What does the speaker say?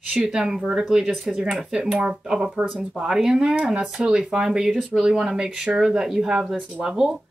shoot them vertically just because you're going to fit more of a person's body in there, and that's totally fine, but you just really want to make sure that you have this level.